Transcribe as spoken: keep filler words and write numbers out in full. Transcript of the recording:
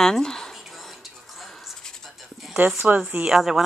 And this was the other one.